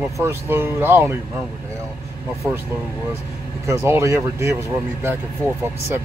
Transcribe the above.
My first load, I don't even remember what the hell my first load was, because all they ever did was run me back and forth up